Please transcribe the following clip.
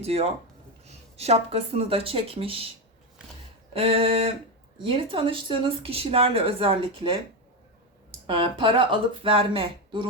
Gidiyor. Şapkasını da çekmiş. Yeni tanıştığınız kişilerle özellikle para alıp verme durumu.